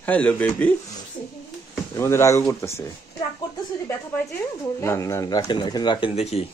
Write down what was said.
Hello baby, এর মধ্যে রাগও করতেছে। রাগ করতেছে যে ব্যথা পাইছে ধরলে। না না, রাখেন রাখেন রাখেন দেখি।